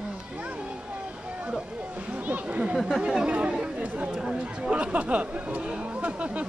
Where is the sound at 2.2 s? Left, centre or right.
Right.